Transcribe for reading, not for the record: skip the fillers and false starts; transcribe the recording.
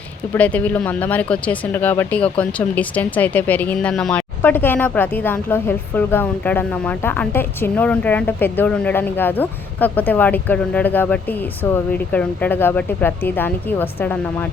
ఇప్పుడైతే వీళ్ళు మందమర్రికి వచ్చేసిండ్రు కాబట్టి ఇక కొంచెం డిస్టెన్స్ అయితే పెరిగిందన్నమాట. ఎప్పటికైనా ప్రతి దాంట్లో హెల్ప్ఫుల్గా ఉంటాడన్నమాట. అంటే చిన్నోడు ఉంటాడంటే పెద్దోడు ఉండడని కాదు, కాకపోతే వాడు ఇక్కడ ఉండడు కాబట్టి, సో వీడు ఇక్కడ ఉంటాడు కాబట్టి ప్రతి దానికి వస్తాడన్నమాట.